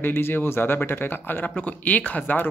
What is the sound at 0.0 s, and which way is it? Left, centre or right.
Speech, left.